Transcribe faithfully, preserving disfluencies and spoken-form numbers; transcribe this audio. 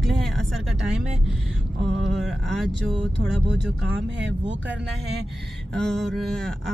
हैं, असर का टाइम है और आज जो थोड़ा बहुत जो काम है वो करना है और।